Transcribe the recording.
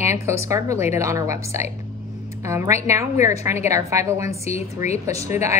And Coast Guard related on our website. Right now, we are trying to get our 501c3 pushed through the